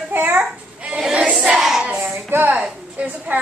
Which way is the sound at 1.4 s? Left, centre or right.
Centre.